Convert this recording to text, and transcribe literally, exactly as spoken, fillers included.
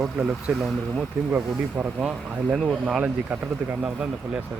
ரோட்டில் லெஃப்ட் சைடில் வந்துருக்கும்போது திமுக கொடி பறக்கும். அதுலேருந்து ஒரு நாலஞ்சு கட்டடத்துக்கு அந்தாண்ட தான் இந்த பிள்ளையார் சிலை.